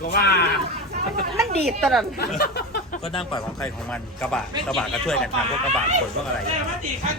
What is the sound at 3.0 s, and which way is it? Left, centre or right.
Speech, centre.